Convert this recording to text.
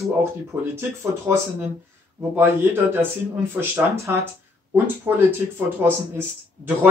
Auch die Politikverdrossenen, wobei jeder, der Sinn und Verstand hat und politikverdrossen ist,